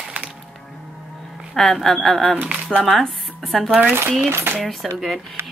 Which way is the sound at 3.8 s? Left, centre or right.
Right.